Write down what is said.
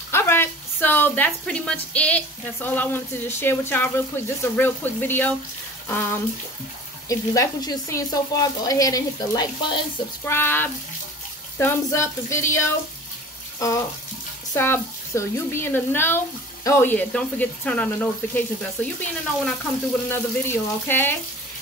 All right, so that's pretty much it. That's all I wanted to just share with y'all real quick. Just a real quick video. If you like what you're seeing so far, go ahead and hit the like button, subscribe, thumbs up the video. So you be in the know. Oh yeah, don't forget to turn on the notification bell so you be in the know when I come through with another video, okay?